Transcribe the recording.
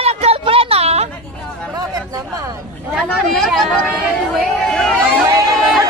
Yung girlfriend ah. Bakit naman? Ano?